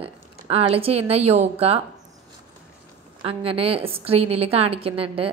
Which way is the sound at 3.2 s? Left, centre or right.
Right.